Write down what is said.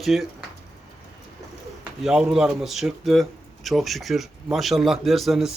Ki yavrularımız çıktı. Çok şükür. Maşallah derseniz.